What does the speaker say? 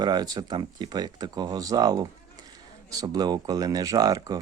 Збираються там, типу, як такого залу, особливо коли не жарко.